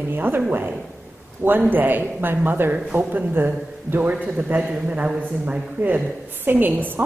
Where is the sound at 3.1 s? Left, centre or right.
Right.